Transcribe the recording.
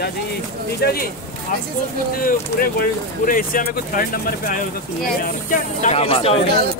जीजा जी, आपको कुछ पूरे वर्ल्ड, पूरे एशिया में कुछ थर्ड नंबर पे आए हो तो सुनने में आ रहा है। क्या कहना चाहोगे?